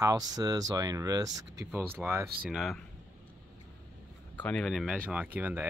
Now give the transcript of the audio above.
Houses are in risk, people's lives, you know. I can't even imagine like even the